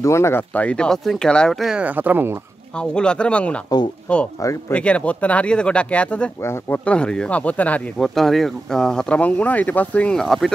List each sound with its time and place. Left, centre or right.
0.0 s speech: left
0.6 s speech: centre
1.8 s speech: right
2.8 s speech: centre
4.4 s speech: left
4.7 s speech: centre
6.4 s speech: left
6.8 s speech: centre
8.0 s speech: centre
9.2 s speech: centre
10.1 s speech: centre